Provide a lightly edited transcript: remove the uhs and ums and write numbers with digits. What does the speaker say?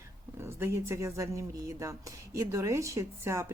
Здається, в'язальні мрії, да. І, до речі, ця